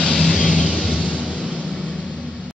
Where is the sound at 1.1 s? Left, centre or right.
Left.